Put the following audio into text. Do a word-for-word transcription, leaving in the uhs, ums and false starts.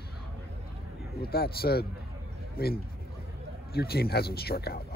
With that said, I mean, your team hasn't struck out.